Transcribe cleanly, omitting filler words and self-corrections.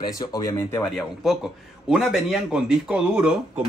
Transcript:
Precio obviamente variaba un poco. Unas venían con disco duro, como